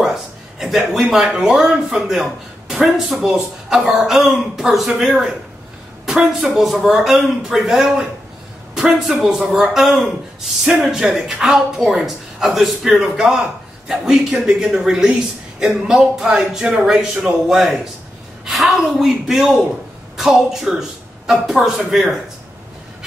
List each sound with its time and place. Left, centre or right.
0.0 s speech: centre
9.1 s a woman's voice: centre